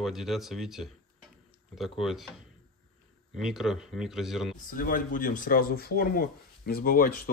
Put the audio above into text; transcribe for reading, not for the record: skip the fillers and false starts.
Отделяться, видите, вот такое вот микрозерно. Сливать будем сразу форму. Не забывайте, что